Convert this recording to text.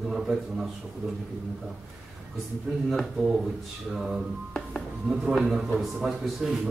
Володимира Петрова, нашого художнього керівника, Костянтин Лінартович, Дмитро Лінартович, це батько і син.